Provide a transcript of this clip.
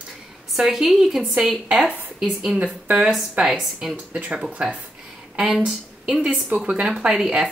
So here you can see F is in the first space in the treble clef. And in this book, we're going to play the F.